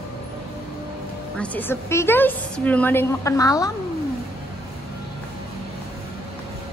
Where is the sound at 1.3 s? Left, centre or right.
Centre.